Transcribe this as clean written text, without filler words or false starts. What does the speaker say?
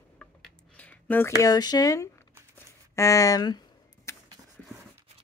Milky Ocean.